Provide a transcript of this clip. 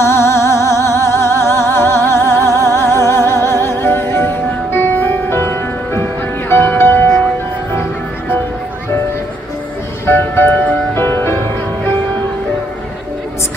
It's